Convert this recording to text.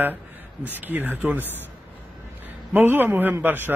مسكينها تونس. موضوع مهم برشا.